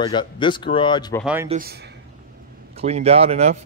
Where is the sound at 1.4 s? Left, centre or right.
Right.